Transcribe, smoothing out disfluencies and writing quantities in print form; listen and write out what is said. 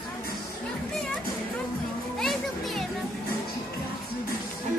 Ben zıplayayım.